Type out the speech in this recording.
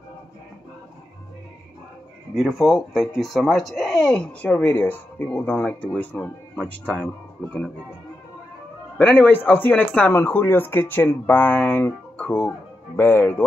Beautiful. Thank you so much. Hey, short videos. People don't like to waste much time looking at videos. But anyways, I'll see you next time on Julio's Kitchen Vancouver.